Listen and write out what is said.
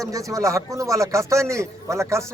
చేసి వాళ్ళ హక్కును, వాళ్ళ కష్టాన్ని, వాళ్ళ కష్ట.